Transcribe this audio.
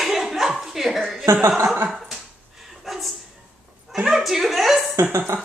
I end up here, you know? I don't do this.